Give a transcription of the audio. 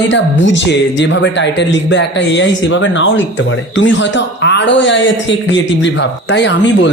এটা বুঝে যেভাবে টাইটেল লিখবে, একটা এআই সেভাবে নাও লিখতে পারে। তুমি হয়তো আরো এআই এর থেকে ক্রিয়েটিভলি ভাব। তাই আমি বলবো।